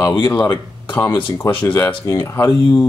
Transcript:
We get a lot of comments and questions asking, how do you